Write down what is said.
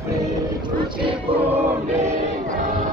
Tuchikundenga.